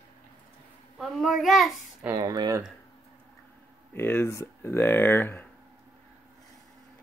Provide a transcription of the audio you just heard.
One more guess. Oh, man. Is there...